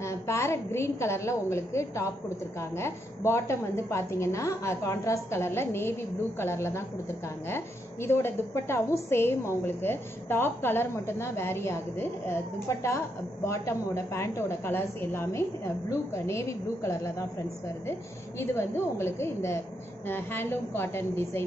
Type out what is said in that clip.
Farad green கலரில் உங்களுக்கு top கொடுத்துருக்காங்க. பாட்டம் வந்து பார்த்தீங்கன்னா கான்ட்ராஸ்ட் கலரில் நேவி ப்ளூ கலரில் தான் கொடுத்துருக்காங்க. இதோட துப்பட்டாவும் சேம், உங்களுக்கு டாப் கலர் மட்டும்தான் வேரி ஆகுது. துப்பட்டா பாட்டமோட பேண்ட்டோட கலர்ஸ் எல்லாமே நேவி ப்ளூ கலரில் தான் ஃப்ரெண்ட்ஸ் வருது. இது வந்து உங்களுக்கு இந்த handloom cotton design.